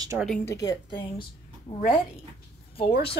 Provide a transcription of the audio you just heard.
Starting to get things ready for.